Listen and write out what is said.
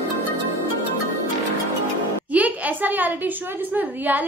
ये एक ऐसा रियलिटी शो है जिसमें रियलिटी